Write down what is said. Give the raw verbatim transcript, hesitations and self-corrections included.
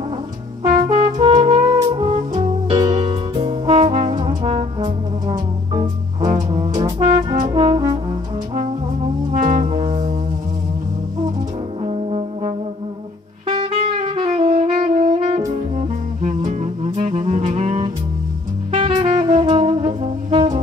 (no speech)